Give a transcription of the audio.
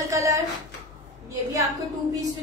Colour, ये भी आपको 2 पीस।